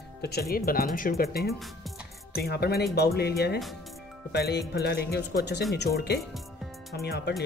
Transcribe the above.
तो चलिए बनाना शुरू करते हैं। तो यहाँ पर मैंने एक बाउल ले लिया है। तो पहले एक भल्ला लेंगे, उसको अच्छे से निचोड़ के हम यहाँ पर ले।